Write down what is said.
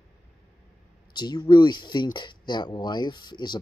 Do you really think that life is